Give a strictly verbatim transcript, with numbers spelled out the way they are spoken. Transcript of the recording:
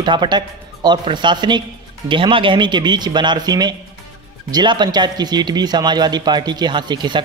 उठापटक और प्रशासनिक गहमा गहमी के बीच बनारसी में जिला पंचायत की सीट भी समाजवादी पार्टी के हाथ से खिसक।